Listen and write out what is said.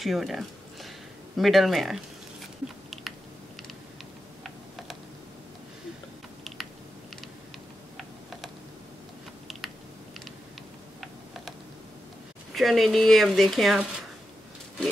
हो जाए, मिडल में आए। चलिए जी, ये अब देखें आप, ये।